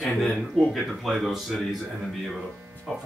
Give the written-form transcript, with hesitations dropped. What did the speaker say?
And then we'll get to play those cities and then be able to